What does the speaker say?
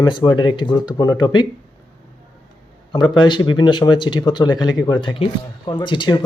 MS ওয়ার্ডের একটি গুরুত্বপূর্ণ টপিক। আমরা প্রায়শই বিভিন্ন সময় চিঠিপত্র লেখালেখি করে থাকি। চিঠির।